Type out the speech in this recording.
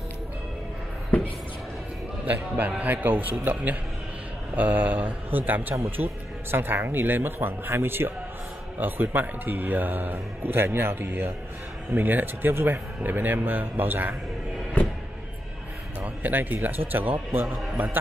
Đây, bản hai cầu số động nhé. Hơn 800 một chút, sang tháng thì lên mất khoảng 20 triệu. Khuyến mại thì cụ thể như nào thì mình liên hệ trực tiếp giúp em để bên em báo giá. Đó, hiện nay thì lãi suất trả góp bán tải.